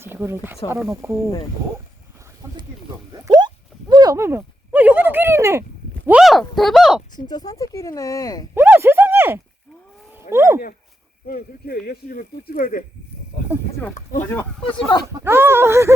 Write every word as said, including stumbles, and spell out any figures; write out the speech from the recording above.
이거를 깔아놓고. 네. 어? 산책길인가 본데? 어? 뭐야, 뭐야, 뭐야. 와, 여기도 길이 있네. 와, 대박! 진짜 산책길이네. 어머, 세상에! 아니야, 아니야. 어, 그렇게 리액션을 또 찍어야 돼. 하지 마. 하지 마. 하지 마. 어.